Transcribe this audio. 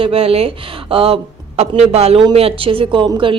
पहले अपने बालों में अच्छे से कॉम्ब कर।